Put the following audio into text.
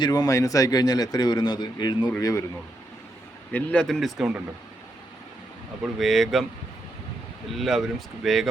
രൂപ മൈനസ് ആയി കഴിഞ്ഞാൽ എത്ര വരുന്നത്? 700 രൂപ വരുന്നുള്ളൂ. എല്ലാത്തിനും ഡിസ്കൗണ്ട് ഉണ്ട്. അപ്പോൾ വേഗം എല്ലാവരും വേഗം.